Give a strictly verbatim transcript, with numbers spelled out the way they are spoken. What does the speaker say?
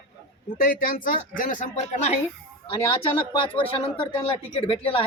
कुठेही त्यांचा जनसंपर्क नाही आणि अचानक पाच वर्षानंतर त्यांना तिकीट भेटलेलं आहे.